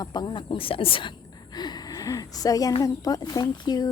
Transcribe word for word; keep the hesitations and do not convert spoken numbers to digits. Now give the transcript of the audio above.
Na kung saan saan. So, yan lang po. Thank you.